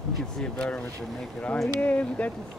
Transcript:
You can see it better with the naked eye. Oh, yeah, we got to